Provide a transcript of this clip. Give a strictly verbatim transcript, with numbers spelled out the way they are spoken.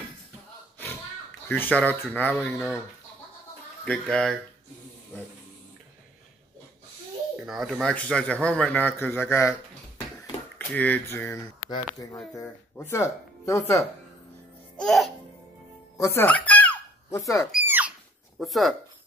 Huge shout out to Nava, you know, good guy. But, you know, I do my exercise at home right now because I got kids and that thing right there. What's up? Say what's up? What's up? What's up? What's up?